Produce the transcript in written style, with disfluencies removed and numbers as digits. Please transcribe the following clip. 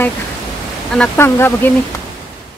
Naik anak tangga begini.